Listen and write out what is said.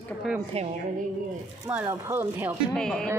ก็เพิ่มแถวไปเรื่อย เมื่อเราเพิ่มแถวไป